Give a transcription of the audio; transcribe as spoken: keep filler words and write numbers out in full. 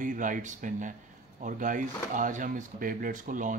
Right spin है। और guys आज हम इस बेब्लेड्स को लॉन्च।